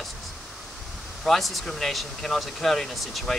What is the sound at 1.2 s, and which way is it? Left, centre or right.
Speech, centre.